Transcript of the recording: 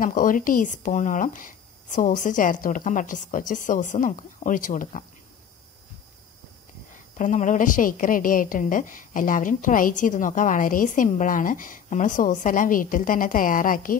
നമുക്ക് 1 ടീസ്പൂണോളം സോസ് ചേർത്ത് കൊടുക്കാം. Butter scotch sauce നമുക്ക് ഒഴിച്ചു കൊടുക്കാം. അപ്പോൾ നമ്മളിവിടെ ഷേക്ക് റെഡി ആയിട്ടുണ്ട്. എല്ലാവരും ട്രൈ ചെയ്ത് നോക്കാം. വളരെ സിമ്പിളാണ്. നമ്മൾ സോസെല്ലാം വീട്ടിൽ തന്നെ തയ്യാറാക്കി.